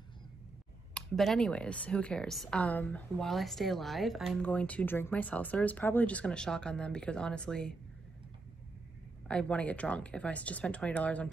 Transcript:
But anyways, who cares? While I stay alive, I'm going to drink my seltzers. Probably just gonna shotgun them because honestly, I want to get drunk. If I just spent $20 on